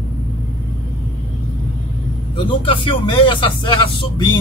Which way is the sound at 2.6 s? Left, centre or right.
Left.